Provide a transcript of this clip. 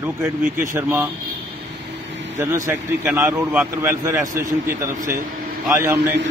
Advocate VK Sharma, general secretary, Canal Road Walker Welfare Association की तरफ से आज हमने।